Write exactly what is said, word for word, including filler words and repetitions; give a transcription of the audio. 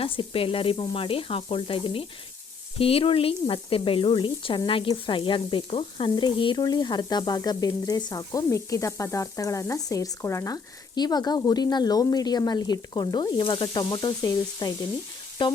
ಸಿಪ್ಪೆ ಎಲ್ಲ ರಿಮೂವ್ ಮಾಡಿ ಹಾಕ್ಕೊಳ್ತಾ ಇದ್ದೀನಿ. ಈರುಳ್ಳಿ ಮತ್ತು ಬೆಳ್ಳುಳ್ಳಿ ಚೆನ್ನಾಗಿ ಫ್ರೈ ಆಗಬೇಕು. ಅಂದರೆ ಈರುಳ್ಳಿ ಅರ್ಧ ಭಾಗ ಬೆಂದರೆ ಸಾಕು, ಮಿಕ್ಕಿದ ಪದಾರ್ಥಗಳನ್ನು ಸೇರಿಸ್ಕೊಳ್ಳೋಣ. ಇವಾಗ ಹುರಿನ ಲೋ ಮೀಡಿಯಮಲ್ಲಿ ಇಟ್ಕೊಂಡು ಇವಾಗ ಟೊಮೊಟೊ ಸೇರಿಸ್ತಾ ಇದ್ದೀನಿ.